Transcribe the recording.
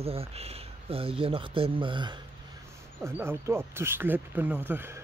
Oder je nachdem ein Auto abzuschleppen oder.